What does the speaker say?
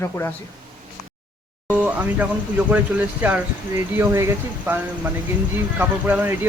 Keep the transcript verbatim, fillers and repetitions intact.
করে আসি। তো আমি তখন পুজো করে চলে এসেছি আর রেডিও হয়ে গেছি, মানে গেঞ্জি কাপড় পরে এখন রেডি।